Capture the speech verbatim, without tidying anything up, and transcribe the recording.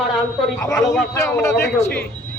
আবার উল্টে আমরা দেখছি।